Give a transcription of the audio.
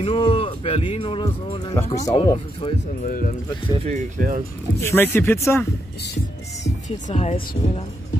Nur Berlin oder so. Dann Mach mich sauer. Weil dann wird sehr viel geklärt. Schmeckt die Pizza? Ist viel zu heiß schon wieder.